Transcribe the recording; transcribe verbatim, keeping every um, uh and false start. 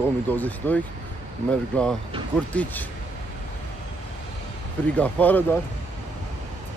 două mii douăzeci și doi, merg la Curtici, frig afară, dar